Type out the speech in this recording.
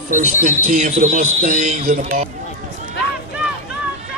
First and 10 for the Mustangs and the ball.